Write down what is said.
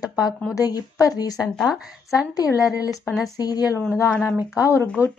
பார்க்கும்போது இப்போ ரீசெண்டாக சன் டிவியில் ரிலீஸ் பண்ண சீரியல் ஒன்று தான் அனாமிகா. ஒரு குட்.